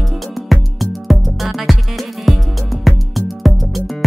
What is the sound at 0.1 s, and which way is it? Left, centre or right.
Music, centre.